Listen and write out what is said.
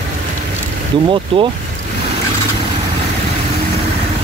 Do motor.